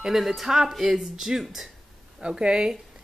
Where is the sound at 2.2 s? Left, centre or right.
Right.